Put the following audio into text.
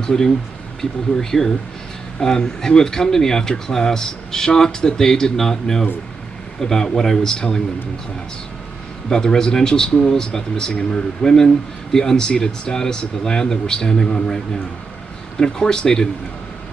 Including people who are here, who have come to me after class shocked that they did not know about what I was telling them in class, about the residential schools, about the missing and murdered women, the unceded status of the land that we're standing on right now. And of course they didn't know.